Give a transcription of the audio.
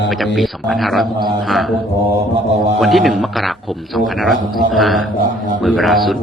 ประจำปี 2565 วันที่ 1 มกราคม 2565 เมื่อเวลา